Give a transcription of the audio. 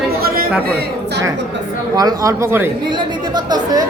তারপরে হ্যাঁ, অল্প করে। নিলে নিতে পারতাছে।